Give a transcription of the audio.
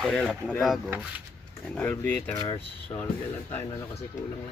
Up na bago. Ayan na. 12 liters. So, lagyan lang tayo na ano kasi kulang lang.